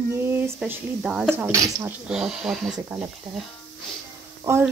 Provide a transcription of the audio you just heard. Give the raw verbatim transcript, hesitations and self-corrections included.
ये स्पेशली दाल चावल के साथ बहुत बहुत मज़े का लगता है। और।